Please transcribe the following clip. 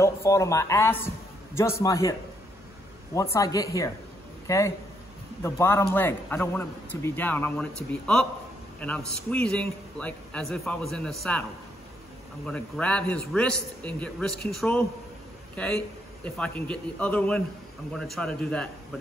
Don't fall to my ass, just my hip. Once I get here, okay, the bottom leg, I don't want it to be down. I want it to be up, and I'm squeezing like as if I was in a saddle. I'm gonna grab his wrist and get wrist control, okay? If I can get the other one, I'm gonna try to do that. But